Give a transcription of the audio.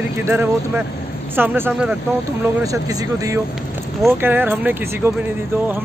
किधर है वो तो मैं सामने सामने रखता हूँ, तुम लोगों ने शायद किसी को दी हो। वो कह रहे हैं यार हमने किसी को भी नहीं दी। तो हम।